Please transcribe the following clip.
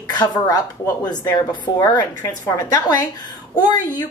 Cover up what was there before and transform it that way, or you